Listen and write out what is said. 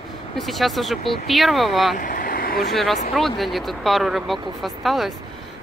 Ну, сейчас уже 12:30, уже распродали, тут пару рыбаков осталось.